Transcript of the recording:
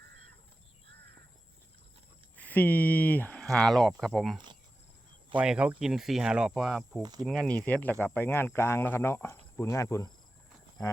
สี่ห้ารอบครับผม ปล่อยให้เขากินสี่ห้ารอบเพราะว่าผูกกินงานนี้เสร็จแล้วก็ไปงานกลางเนาะครับเนาะปุ่นงานปุ่น